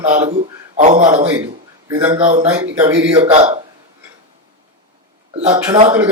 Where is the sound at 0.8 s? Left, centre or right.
Right.